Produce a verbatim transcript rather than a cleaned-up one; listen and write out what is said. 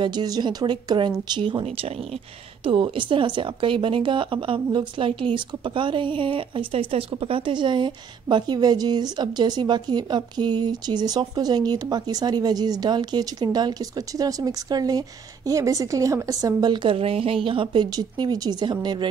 Veggies जो हैं थोड़े क्रंची होने चाहिए। तो इस तरह से आपका ये बनेगा। अब हम लोग स्लाइटली इसको पका रहे हैं, आहिस्ता आहिस्ता इसको पकाते जाएं। बाकी वेजीज़ अब जैसी बाकी आपकी चीज़ें सॉफ्ट हो जाएंगी तो बाकी सारी वेजीज़ डाल के, चिकन डाल के इसको अच्छी तरह से मिक्स कर लें। ये बेसिकली हम असेंबल कर रहे हैं। यहाँ पे जितनी भी चीज़ें हमने।